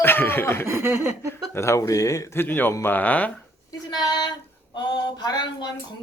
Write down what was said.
자, 다음 우리 태준이 엄마. 태준아, 바라는 건.